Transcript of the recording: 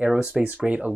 Aerospace grade